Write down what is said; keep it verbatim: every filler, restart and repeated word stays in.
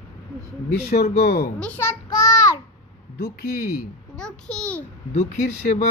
বিসর্গ। বিসর্গ। দুঃখী। দুঃখী। দুঃখীর সেবা।